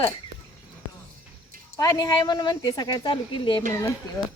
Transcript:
पाणी आहे म्हणून म्हणते, सकाळी चालू केली आहे म्हणून म्हणते हो.